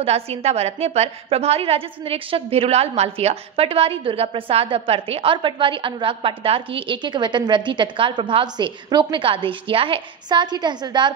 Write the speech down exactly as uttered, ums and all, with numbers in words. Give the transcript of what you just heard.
उदासीनता बरतने पर प्रभारी राजस्व निरीक्षक भेरूलाल मालविया, पटवारी दुर्गा प्रसाद परते और पटवारी अनुराग पाटीदार की एक एक वेतन वृद्धि तत्काल प्रभाव से रोकने का आदेश दिया है। साथ ही तहसीलदार।